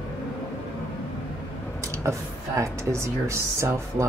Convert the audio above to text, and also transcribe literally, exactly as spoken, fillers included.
Effect is your self-love.